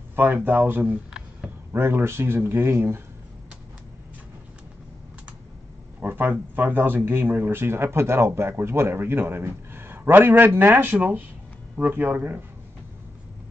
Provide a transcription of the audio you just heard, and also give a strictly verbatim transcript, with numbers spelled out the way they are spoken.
five thousand regular season game. Or five five thousand game regular season. I put that all backwards. Whatever. You know what I mean. Roddy Red Nationals. Rookie autograph.